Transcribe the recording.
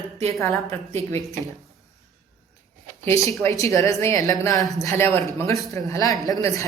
प्रत्येकाला, प्रत्येक व्यक्तीला हे शिकवायची गरज नाही आहे. लग्न झाल्यावर मंगळसूत्र घाला आणि लग्न झालं.